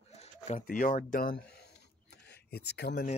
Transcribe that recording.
Got the yard done. It's coming in.